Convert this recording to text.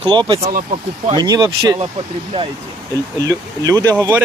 Хлопець, Сало покупайте, Мені вообще- сало потребляйте. Люди говорять.